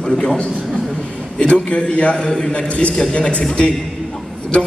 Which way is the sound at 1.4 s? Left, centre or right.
Left.